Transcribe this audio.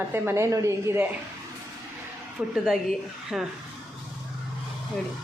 ಮತ್ತೆ ಮನೆ ನೋಡಿ ಹೆಂಗಿದೆ ಪುಟ್ಟದಾಗಿ. ಹಾಂ ನೋಡಿ.